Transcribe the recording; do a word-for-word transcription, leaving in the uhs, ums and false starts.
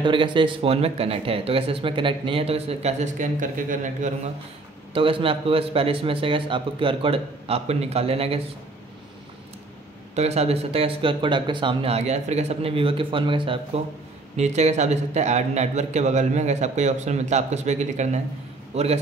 Network कैसे इस phone में कनेक्ट है। तो कैसे इसमें कनेक्ट नहीं है तो कैसे कैसे स्कैन करके कनेक्ट करूँगा। तो कैसे मैं आपको बस पहले इसमें से गैस आपको Q R code आपको निकाल लेना है गैस। तो कैसे आप देख सकते हैं Q R code आपके सामने आ गया है। फिर कैसे अपने वीवो के फ़ोन में कैसे आपको नीचे कैसे आप देख सकते हैं ऐड नेटवर्क के बगल में कैसे आपको ये ऑप्शन मिलता है, आपको इस पर क्लिक करना है। और कैसे।